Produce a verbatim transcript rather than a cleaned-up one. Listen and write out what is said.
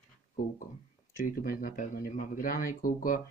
Kółko. Czyli tu będzie na pewno nie ma wygranej, kółko.